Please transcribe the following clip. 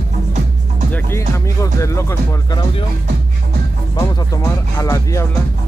Y aquí, amigos de Locos por el Car Audio, vamos a tomar a la Diabla.